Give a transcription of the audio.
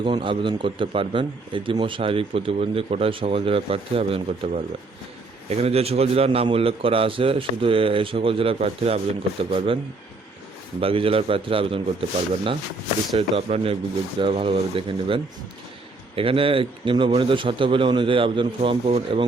আবেদন করতে পারবেন। এতিম ও শারীরিক প্রতিবন্ধী কোটায় সকল জেলার প্রার্থী আবেদন করতে পারবে। এখানে যে সকল জেলার নাম উল্লেখ করা আছে, শুধু এই সকল জেলার প্রার্থীরা আবেদন করতে পারবেন, বাকি জেলার প্রার্থীরা আবেদন করতে পারবেন না। বিস্তারিত আপনার নিয়োগ বিজ্ঞপ্তিটা ভালোভাবে দেখে নেবেন। এখানে নিম্নবর্ণিত শর্তাবলী অনুযায়ী আবেদন ফর্ম পূরণ এবং